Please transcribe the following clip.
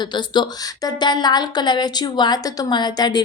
असतो. तर त्या लाल कलाव्याची वात तुम्हाला त्या.